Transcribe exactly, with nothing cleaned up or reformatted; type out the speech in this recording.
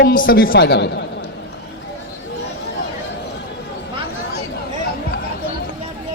Semifinal.